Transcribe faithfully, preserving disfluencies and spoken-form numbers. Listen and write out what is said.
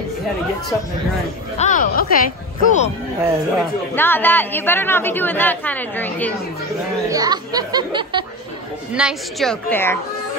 You had to get something to drink. Oh, okay. Cool. Uh, Not that, you better not be doing that kind of drinking. Yeah. Nice joke there.